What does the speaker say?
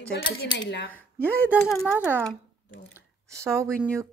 Take it. Yeah, it doesn't matter. So when you